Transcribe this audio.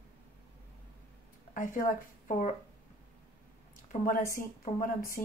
I feel like from what I'm seeing.